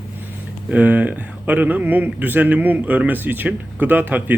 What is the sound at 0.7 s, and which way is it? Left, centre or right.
Speech, right.